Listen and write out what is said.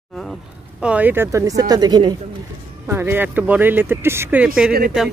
ও এটা তো নিচেরটা দেখিনি। আরে একটু বড় এলে তো টিস করে পেরে নিতাম।